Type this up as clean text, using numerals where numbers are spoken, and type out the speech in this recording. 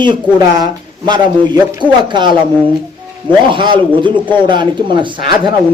కూడా మనము ఎక్కువ కాలము మోహాలు వదులుకోవడానికి మన సాధన.